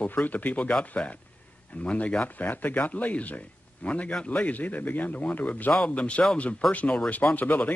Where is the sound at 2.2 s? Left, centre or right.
Left.